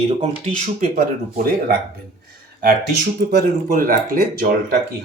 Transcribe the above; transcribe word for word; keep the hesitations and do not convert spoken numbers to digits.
এরকম টিস্যু পেপারের উপরে রাখবেন। আর টিস্যু পেপারের উপরে রাখলে জলটা কি